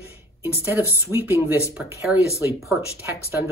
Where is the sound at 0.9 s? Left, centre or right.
Centre.